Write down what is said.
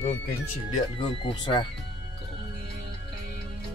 Gương kính chỉnh điện, gương cụp xòe.